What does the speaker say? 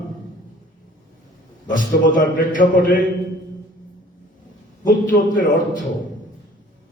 বাস্তবতার প্রেক্ষাপটে পুত্রত্বের অর্থ।